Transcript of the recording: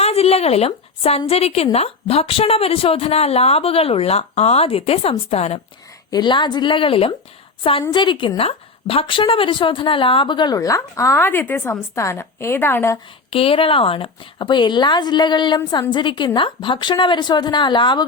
ജില്ലകളിലും സഞ്ചരിക്കുന്ന ഭക്ഷണ പരിശോധനാ ലാബുകളുള്ള ആദ്യത്തെ സംസ്ഥാനം. എല്ലാ ജില്ലകളിലും സഞ്ചരിക്കുന്ന ഭക്ഷണ പരിശോധനാ ലാബുകളുള്ള ആദ്യത്തെ സംസ്ഥാനം ഏതാണ്? കേരളമാണ്. അപ്പോൾ എല്ലാ ജില്ലകളിലും സഞ്ചരിക്കുന്ന ഭക്ഷണ പരിശോധനാ ലാബുകൾ.